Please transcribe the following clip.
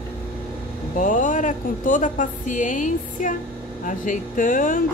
Bora, com toda a paciência, ajeitando.